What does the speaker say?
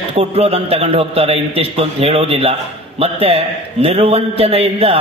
ಕೊಟ್ಟರು ಅದನ್ನು ತಗೊಂಡು ಹೋಗ್ತಾರೆ, ಇಂತಿಷ್ಟು ಅಂತ ಹೇಳೋದಿಲ್ಲ. ಮತ್ತೆ ನಿರ್ವಂಚನೆಯಿಂದ.